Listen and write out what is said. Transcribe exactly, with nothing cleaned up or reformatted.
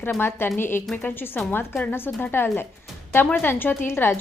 कार्यक्रमात त्यांनी एकमेकांशी संवाद करणं सुद्धा टाळलंय. त्यामुळे त्यांच्यातील राज.